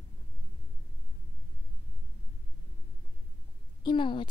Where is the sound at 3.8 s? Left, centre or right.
Centre.